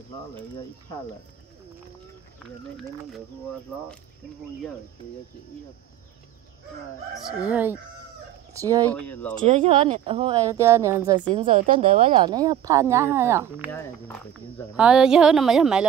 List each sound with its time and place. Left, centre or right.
7.2 s speech: centre
8.9 s speech: centre
9.5 s speech: right
11.3 s a woman's voice: right; by 13.7 s centre
13.7 s speech: centre
14.8 s speech: centre